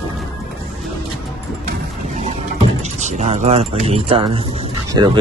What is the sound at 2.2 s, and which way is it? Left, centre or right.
Keys jangling, centre.